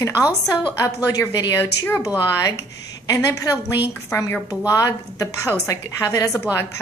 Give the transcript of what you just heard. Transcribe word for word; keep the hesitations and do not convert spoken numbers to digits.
You can also upload your video to your blog and then put a link from your blog, the post, like have it as a blog post.